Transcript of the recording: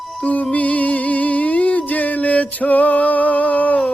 তুমি জেলেছ।